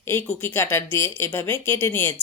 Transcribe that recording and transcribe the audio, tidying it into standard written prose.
এই কুকি কাটার দিয়ে এভাবে কেটে নিয়েছি।